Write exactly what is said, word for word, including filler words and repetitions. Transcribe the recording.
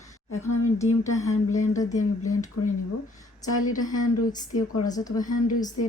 এখন আমি ডিমটা হ্যান্ড ব্লেন্ডার দিয়ে আমি ব্লেন্ড করে নিব। চাইলে এটা হ্যান্ড উইক্স দিয়ে করা যায়, তবে হ্যান্ড উইক্স দিয়ে।